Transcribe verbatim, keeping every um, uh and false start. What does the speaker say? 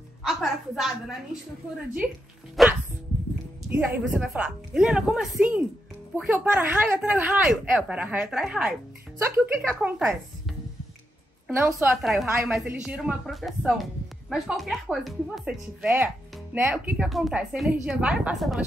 Aparafusado na minha estrutura de aço. E aí você vai falar, Helena, como assim? Porque o para-raio atrai o raio. É, o para-raio atrai raio. Só que o que que acontece? Não só atrai o raio, mas ele gira uma proteção. Mas qualquer coisa que você tiver, né? O que que acontece? A energia vai passar pelas